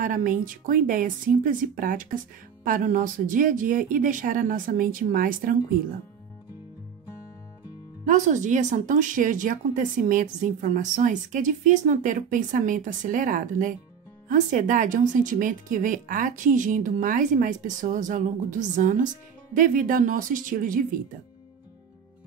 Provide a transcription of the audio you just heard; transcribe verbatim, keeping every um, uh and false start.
A mente com ideias simples e práticas para o nosso dia a dia e deixar a nossa mente mais tranquila. Nossos dias são tão cheios de acontecimentos e informações que é difícil não ter o pensamento acelerado, né? A ansiedade é um sentimento que vem atingindo mais e mais pessoas ao longo dos anos devido ao nosso estilo de vida.